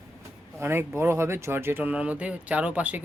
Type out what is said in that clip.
অনেক বড় হবে জর্জেট ওড়নার মধ্যে, চারোপাশে।